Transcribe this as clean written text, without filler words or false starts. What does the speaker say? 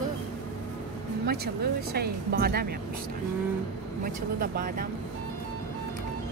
Maçalı şey badem yapmışlar. Maçalı da badem.